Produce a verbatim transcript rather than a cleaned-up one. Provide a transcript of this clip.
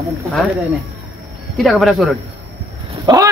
Hah? Tidak kepada surut.